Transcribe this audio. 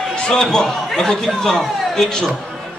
Sniper, let me kick it off. Intro.